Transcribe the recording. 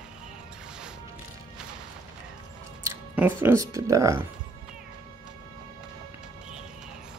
Ну, в принципе, да.